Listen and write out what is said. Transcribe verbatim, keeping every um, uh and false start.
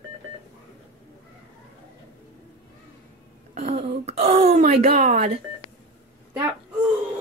Oh, oh my god. That.